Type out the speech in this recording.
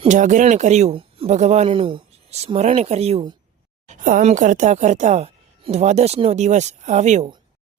જાગરણ કર્યું, ભગવાનનું સ્મરણ કર્યું. આમ કરતાં કરતાં દ્વાદશનો દિવસ આવ્યો.